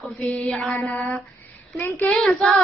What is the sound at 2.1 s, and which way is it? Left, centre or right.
Mantra, centre.